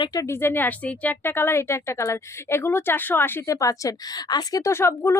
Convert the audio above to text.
একটা ডিজাইনে আসছে, এটা একটা কালার, এটা একটা কালার। এগুলো 480-তে পাচ্ছেন। আজকে তো সবগুলো।